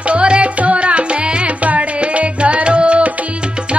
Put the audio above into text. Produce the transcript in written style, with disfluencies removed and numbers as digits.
तोरे छोरा मैं बड़े घरों की।